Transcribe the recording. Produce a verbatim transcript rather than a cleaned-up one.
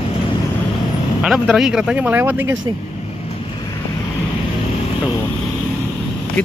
Karena bentar lagi keretanya melewat nih guys nih. Tuh.